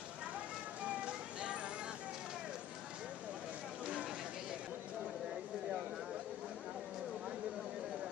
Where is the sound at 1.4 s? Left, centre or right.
Right.